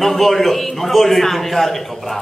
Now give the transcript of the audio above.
Non voglio inculcare, ecco, bravo.